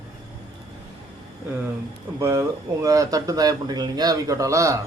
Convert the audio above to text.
இப்போ உங்கள் தட்டு தயார் பண்ணுறீங்களா நீங்கள் வீக்கோட்டாவில்?